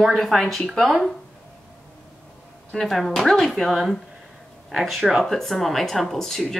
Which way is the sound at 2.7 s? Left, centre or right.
Centre.